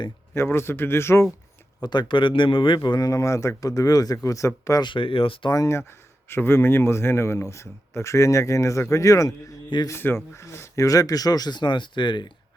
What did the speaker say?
Я просто підійшов, отак перед ними випив, вони на мене так подивилися, я кажу, це перше і останнє, щоб ви мені мозги не виносили. Так що я ніякий не закодіран, і все. І вже пішов 16-й рік.